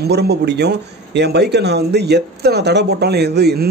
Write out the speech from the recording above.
ரொம்ப ரொம்ப பிடிக்கும். என் பைக்கை நான் வந்து எத்தனை தடை போட்டாலும் எந்த